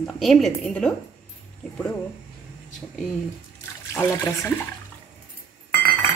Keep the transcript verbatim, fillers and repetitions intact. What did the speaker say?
ఏం లేదు ఇందులో. ఇప్పుడు ఈ అల్లపు రసం.